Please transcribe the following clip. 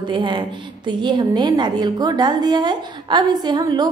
हैं। तो ये हमने नारियल को डाल दिया है। अब इसे हम लो